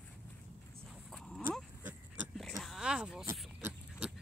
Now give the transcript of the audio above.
Zauko. Brawo, super.